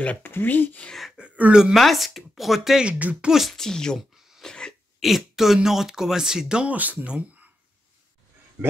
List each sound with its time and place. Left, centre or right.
0.2 s speech: left
1.1 s speech: right
1.5 s speech: centre
1.8 s speech: centre
2.8 s speech: right
3.3 s speech: centre
3.5 s speech: centre
4.4 s a sound: centre
5.0 s speech: centre
6.7 s speech: right